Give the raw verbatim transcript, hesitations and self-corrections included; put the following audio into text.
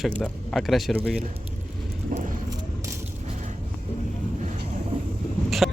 शकता, अकराशे रुपये गेले.